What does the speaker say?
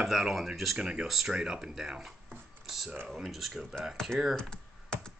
That on, they're just going to go straight up and down. So let me just go back here.